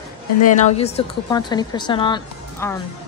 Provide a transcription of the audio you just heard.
And then I'll use the coupon 20% on.